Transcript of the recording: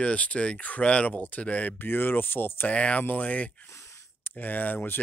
Just incredible today. Beautiful family, and was